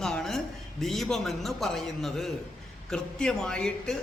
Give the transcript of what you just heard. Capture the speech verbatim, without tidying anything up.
ആണ് ദീപമെന്ന് പറയുന്നത്. കൃത്യമായിട്ട്.